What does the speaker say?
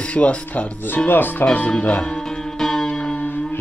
Sivas tarzı. Sivas tarzında.